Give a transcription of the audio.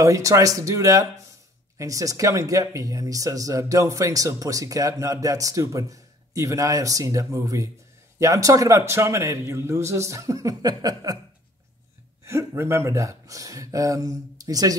He tries to do that, and he says, come and get me. And he says, don't think so, pussycat, not that stupid. Even I have seen that movie. Yeah, I'm talking about Terminator, you losers. Remember that. He says,